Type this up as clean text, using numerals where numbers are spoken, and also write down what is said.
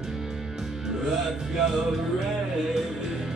Let's go rain.